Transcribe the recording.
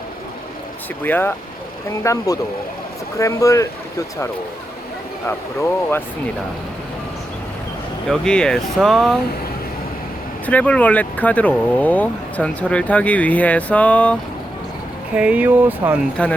시부야 횡단보도 스크램블 교차로 앞으로 왔습니다. 여기에서 트래블 월렛 카드로 전철을 타기 위해서 케이오선 타는